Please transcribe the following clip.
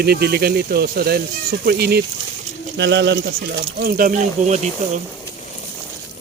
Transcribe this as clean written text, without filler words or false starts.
Dinidiligan ito so dahil super init, nalalanta sila. Oh, ang dami niyang bunga dito. Oh.